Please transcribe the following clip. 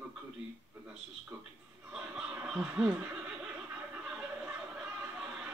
Could eat Vanessa's cooking.